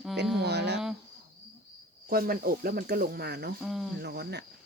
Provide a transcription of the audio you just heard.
เป็นหัวแล้ว ควันมันอบแล้วมันก็ลงมาเนาะ อืม มันร้อนอ่ะ